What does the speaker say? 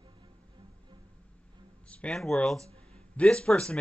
Expand worlds. This person